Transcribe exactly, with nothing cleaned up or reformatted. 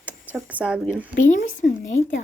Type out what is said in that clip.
Çok güzel bir gün. Benim ismim neydi?